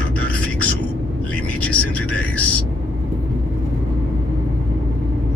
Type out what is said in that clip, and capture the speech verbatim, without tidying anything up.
Radar fixo. Limite cento e dez.